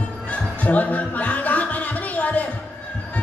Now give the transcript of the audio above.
เฮ้ย ยังไปไหนมานี่ก่อนดิ